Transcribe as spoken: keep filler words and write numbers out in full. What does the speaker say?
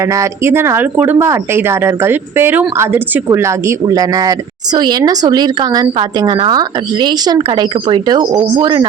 இதனால் குடும்ப அட்டைதாரர்கள் பெரும் அதிர்ச்சிக்குள்ளாகி உள்ளனர். ஸோ என்ன சொல்லியிருக்காங்கன்னு பார்த்தீங்கன்னா, ரேஷன் கடைக்கு போயிட்டு ஒவ்வொரு.